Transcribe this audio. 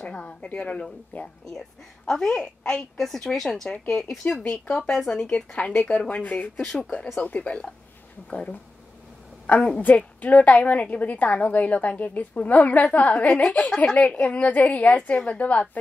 That you are alone. Yeah. Yes. હવે આ એક સિચ્યુએશન છે કે if you wake up as Aniket Khandekar one day, તો શું કરે સૌથી પહેલા? શું કરું? આમ જેટલો ટાઈમ હોય ને એટલી બધી તાનો ગઈ લો, કારણ કે એટલી સ્પીડમાં હમણાં તો આવે નહીં, એટલે એમનો જે રિયાઝ છે એ બધો વાપરી.